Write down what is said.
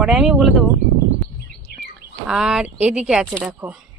পরে আমি বলে দেবো। আর এদিকে আছে দেখো।